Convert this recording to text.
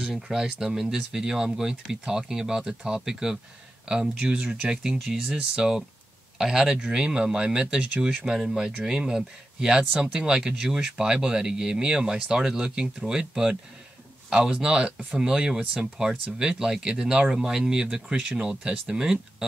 In Christ. In this video, I'm going to be talking about the topic of Jews rejecting Jesus. So, I had a dream. I met this Jewish man in my dream. He had something like a Jewish Bible that he gave me. I started looking through it, but I was not familiar with some parts of it. Like, it did not remind me of the Christian Old Testament.